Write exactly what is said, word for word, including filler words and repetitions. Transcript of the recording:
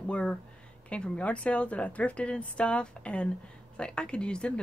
Were came from yard sales that I thrifted and stuff, and it's like I could use them to